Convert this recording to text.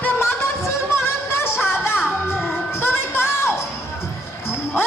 মাথার চুল পর্যন্ত সাদা। তুমি কও।